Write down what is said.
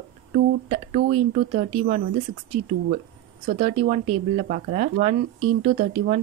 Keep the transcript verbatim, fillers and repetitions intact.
Two two into thirty one வந்து sixty two. So thirty one டேபிளில் பார்க்குறேன். One into thirty one.